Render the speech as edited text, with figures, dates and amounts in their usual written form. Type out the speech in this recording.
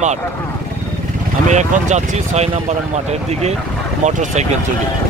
মাঠ। আমি এখন যাচ্ছি 6 নম্বর মাঠের দিকে মোটর সাইকেল যোগে।